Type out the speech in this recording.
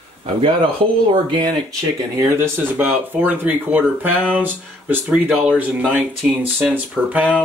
I've got a whole organic chicken here. This is about 4 3/4 pounds. It was $3.19 per pound.